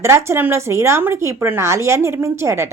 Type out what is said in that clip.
భద్రాచలంలో శ్రీరాముడికి ఇప్పుడున్న ఆలయాన్ని నిర్మించాడట.